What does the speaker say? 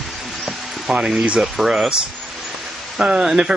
Potting these up for us. And if